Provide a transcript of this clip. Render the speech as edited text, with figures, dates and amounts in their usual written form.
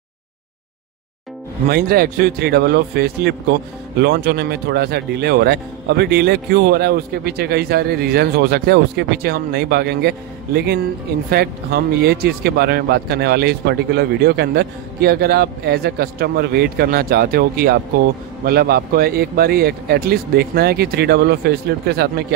Mahindra XUV 300 facelift को launch होने में थोड़ा सा डिले हो रहा है। अभी डिले क्यों हो रहा है उसके पीछे कई सारे रीजंस हो सकते हैं, उसके पीछे हम नहीं भागेंगे। लेकिन इनफैक्ट हम ये चीज़ के बारे में बात करने वाले हैं इस पर्टिकुलर वीडियो के अंदर कि अगर आप as a customer wait करना चाहते हो कि आपको एक बार ही एटलीस्ट देखना है कि 300 फेसलिफ्ट के साथ में क्या।